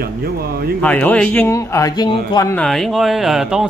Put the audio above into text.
人㗎嘛，應該係好似英軍啊，應該當。